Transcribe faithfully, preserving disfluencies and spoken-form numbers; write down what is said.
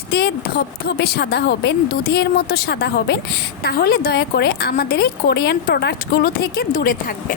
ধবধবে সাদা হবেন, দুধের মতো সাদা হবেন, তাহলে দয়া করে আমাদের এই কোরিয়ান প্রোডাক্টগুলো থেকে দূরে থাকবেন।